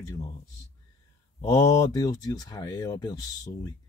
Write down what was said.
De nós. Ó Deus de Israel, abençoe.